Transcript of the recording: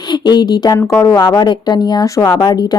এই রিটার্ন করো, আবার একটা নিয়ে আসো, আবার রিটার্ন।